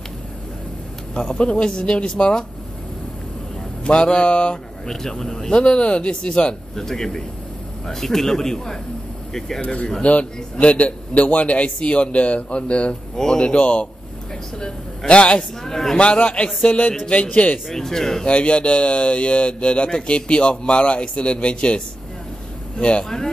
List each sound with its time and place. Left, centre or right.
1.3 s a man's voice: left
3.8 s a man's voice: left
4.8 s speech: centre
5.5 s a man's voice: left
6.7 s speech: centre
9.6 s a man's voice: left
13.1 s a man's voice: centre
15.6 s speech: centre
16.0 s a man's voice: left
17.7 s speech: centre
18.2 s a man's voice: left
23.0 s speech: centre